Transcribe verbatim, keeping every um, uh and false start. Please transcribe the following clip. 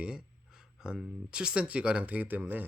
한 칠 센티미터 가량 되기 때문에.